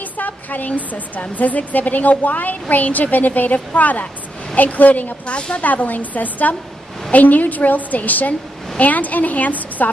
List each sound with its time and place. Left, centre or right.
0.2 s a woman's voice: left
5.2 s a woman's voice: left
5.6 s a woman's voice: left